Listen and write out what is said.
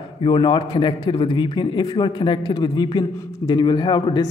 you are not connected with VPN. If you are connected with VPN, then you will have to